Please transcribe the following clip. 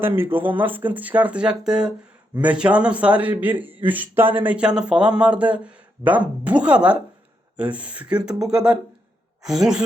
Mikrofonlar sıkıntı çıkartacaktı. Mekanım sadece bir üç tane mekanı falan vardı. Ben bu kadar sıkıntı, bu kadar huzursuz.